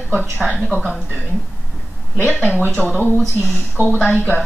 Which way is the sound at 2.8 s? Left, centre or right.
Left.